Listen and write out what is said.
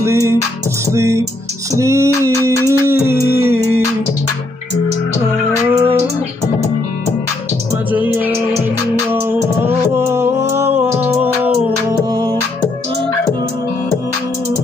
Sleep, sleep, sleep. Oh, oh, oh, oh, oh, oh.